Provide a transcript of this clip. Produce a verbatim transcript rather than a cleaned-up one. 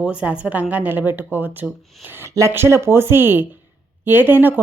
శాశ్వతంగా నిలబెట్టుకోవచ్చు. లక్షలు పోసి ఏదైనా.